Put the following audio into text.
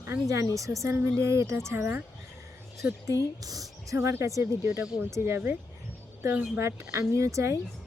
আমি জানি সোশ্যাল মিডিয়ায় এটা ছাড়া সত্যিই সবার কাছে ভিডিওটা পৌঁছে যাবে, তো বাট আমিও চাই।